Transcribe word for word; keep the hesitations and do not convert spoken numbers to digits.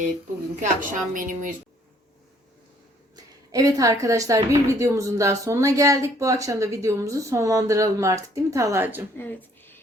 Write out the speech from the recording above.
Evet, bugünkü akşam menümüz. Evet arkadaşlar, bir videomuzun daha sonuna geldik. Bu akşam da videomuzu sonlandıralım artık, değil mi Talha'cığım? Evet.